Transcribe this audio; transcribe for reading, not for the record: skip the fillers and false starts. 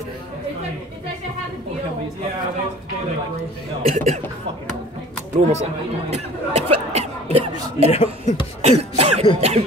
It's like they have a deal. Yeah, they like rotate. Yep.